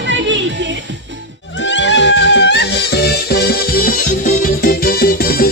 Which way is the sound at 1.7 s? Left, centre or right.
Left.